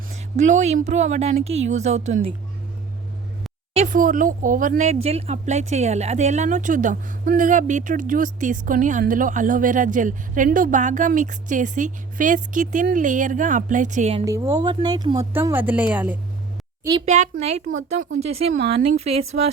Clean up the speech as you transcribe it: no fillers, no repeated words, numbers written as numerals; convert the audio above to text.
Glow improve అవ్వడానికి use అవుతుంది. Day 4లో over night gel apply చేయాలి. అది ఎలానో చూద్దాం. ముందుగా బీట్రూట్ జ్యూస్ తీసుకొని అందులో aloe vera gel రెండు బాగా మిక్స్ చేసి ఫేస్కి థిన్ లేయర్గా అప్లై చేయండి. ఓవర్ నైట్ మొత్తం వదిలేయాలి. ఈ ప్యాక్ నైట్ మొత్తం ఉంచేసి morning face wash.